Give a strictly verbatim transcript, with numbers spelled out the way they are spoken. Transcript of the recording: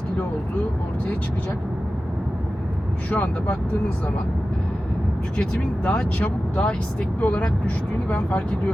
Etkili olduğu ortaya çıkacak. Şu anda baktığımız zaman e, tüketimin daha çabuk, daha istekli olarak düştüğünü ben fark ediyorum.